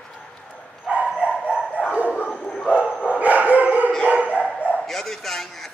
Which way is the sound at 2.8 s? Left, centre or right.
Left.